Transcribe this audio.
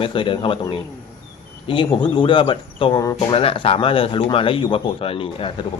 ไม่เคยเดินเข้ามาตรงนี้ จริงๆผมเพิ่งรู้ด้วยว่าตรงนั้นอะสามารถเดินทะลุมาแล้วอยู่มาโผล่ธรณีสรุปผม